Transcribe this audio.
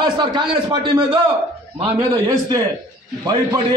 YSR Congress party మీద మా మీద వేస్తే భయపడి.